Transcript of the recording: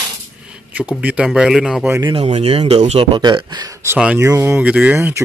Cukup ditempelin apa ini namanya, nggak usah pakai sanyo gitu ya.